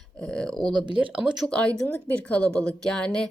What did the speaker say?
Olabilir ama çok aydınlık bir kalabalık. Yani.